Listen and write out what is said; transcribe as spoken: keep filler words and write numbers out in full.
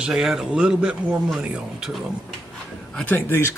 They add a little bit more money onto them. I think these